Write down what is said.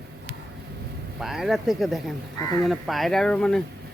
পায়রা থেকে দেখেন এখন যেন পায়রারও মানে।